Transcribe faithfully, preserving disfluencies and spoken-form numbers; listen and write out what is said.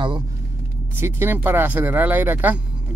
Sí tienen para acelerar el aire acá.